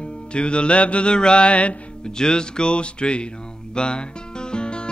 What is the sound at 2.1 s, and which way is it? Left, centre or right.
Speech, left.